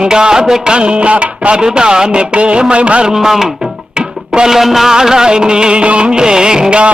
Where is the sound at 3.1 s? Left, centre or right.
Centre.